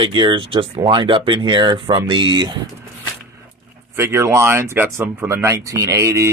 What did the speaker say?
Figures just lined up in here from the figure lines. Got some from the 1980s.